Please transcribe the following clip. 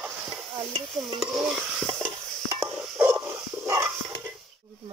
آلو تے مونگرے۔